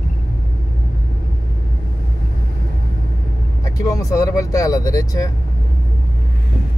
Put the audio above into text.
Aquí vamos a dar vuelta a la derecha.